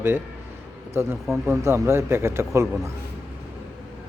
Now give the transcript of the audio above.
ততক্ষণ পর্যন্ত আমরা এই প্যাকেটটা খুলব না।